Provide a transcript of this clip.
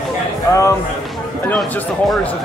I know it's just the horrors of